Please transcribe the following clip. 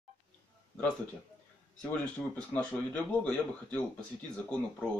Здравствуйте! Сегодняшний выпуск нашего видеоблога я бы хотел посвятить закону про